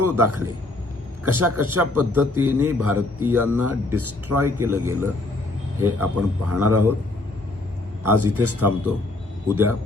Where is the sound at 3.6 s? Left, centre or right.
Right.